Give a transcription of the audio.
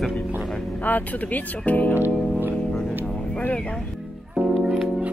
The beach. 아, to the beach? Okay. Further down. Further down.